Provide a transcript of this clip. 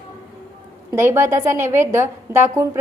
दहीभाताचा नैवेद्य दाखवून.